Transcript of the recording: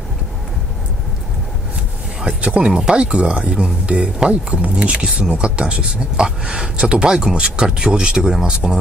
はい。じゃあ今度今バイクがいるんで、バイクも認識するのかって話ですね。あ、ちゃんとバイクもしっかりと表示してくれます。この